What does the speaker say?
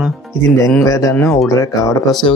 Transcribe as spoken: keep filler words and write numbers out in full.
ඉතින් දැන් ඔයා දන්නවා ඕඩර් එකක් ආවට පස්සේ.